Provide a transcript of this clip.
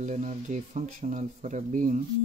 Energy functional for a beam.